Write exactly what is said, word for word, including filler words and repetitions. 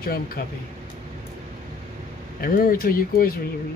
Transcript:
Drum copy. I remember too, you guys were.